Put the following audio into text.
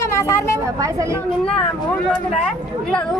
మా సార్ మేము పైసలు నిన్న 3 రోజుల.